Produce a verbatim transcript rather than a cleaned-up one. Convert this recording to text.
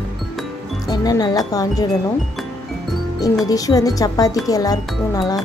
எண்ணெய் நல்லா காஞ்சிடணும். இந்த டிஷ் வந்து சப்பாத்திக்கு எல்லாருக்கும் நல்லா.